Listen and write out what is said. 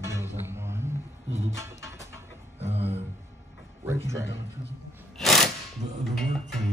Goes online. Right track. The work.